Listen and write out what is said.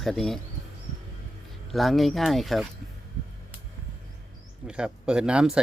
คันนี้ ล้างง่ายๆครับ นะครับ เปิดน้ำใส่